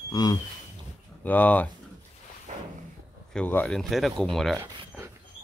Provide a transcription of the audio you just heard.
Ừ. Rồi. Kêu gọi đến thế là cùng rồi đấy.